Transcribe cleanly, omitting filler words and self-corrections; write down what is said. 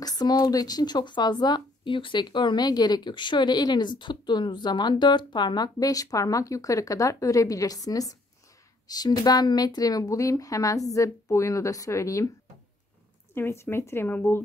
Kısım olduğu için çok fazla yüksek örmeye gerek yok. Şöyle elinizi tuttuğunuz zaman 4 parmak 5 parmak yukarı kadar örebilirsiniz. Şimdi ben metremi bulayım. Hemen size boyunu da söyleyeyim. Evet, metremi buldum.